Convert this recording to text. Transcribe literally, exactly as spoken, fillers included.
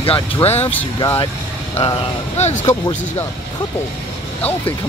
You got giraffes, you got uh, there's a couple horses, you got a purple elephant coming.